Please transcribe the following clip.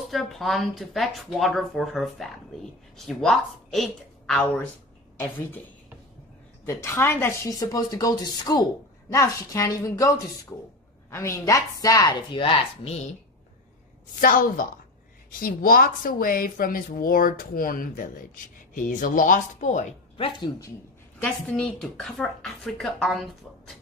To a pond to fetch water for her family. She walks 8 hours every day. The time that she's supposed to go to school, now she can't even go to school. I mean, that's sad if you ask me. Salva. He walks away from his war-torn village. He is a lost boy, refugee, destined to cover Africa on foot.